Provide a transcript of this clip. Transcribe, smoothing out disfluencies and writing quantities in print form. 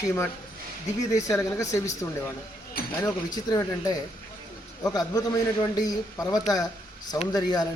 శ్రీమఠ్ దివ్య దేశాలు కనుక సేవిస్తూ ఉండేవాడు. కానీ ఒక విచిత్రం ఏంటంటే ఒక అద్భుతమైనటువంటి పర్వత సౌందర్యాలను.